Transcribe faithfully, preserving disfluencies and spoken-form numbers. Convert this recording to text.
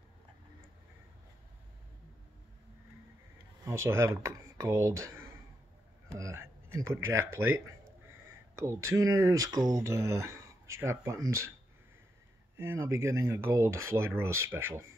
Also have a gold uh, input jack plate, gold tuners, gold uh, strap buttons, and I'll be getting a gold Floyd Rose special.